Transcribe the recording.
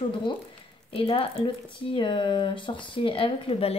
Chaudron. Et là, le petit sorcier avec le balai.